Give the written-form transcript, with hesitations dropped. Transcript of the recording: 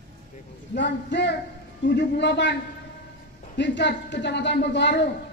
Yang ke-78 tingkat Kecamatan Bontoharu.